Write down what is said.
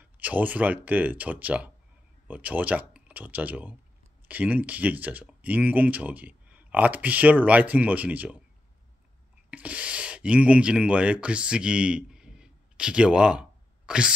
저술할 때 저자, 뭐 저작, 저자죠. 기는 기계기자죠. 인공저기, Artificial Writing Machine이죠. 인공지능과의 글쓰기 기계와.